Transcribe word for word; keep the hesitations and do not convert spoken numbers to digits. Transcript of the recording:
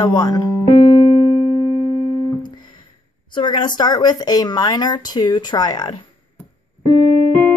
a one. So we're gonna start with a minor two triad.